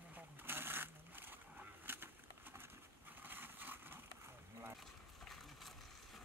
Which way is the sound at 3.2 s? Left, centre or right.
Right.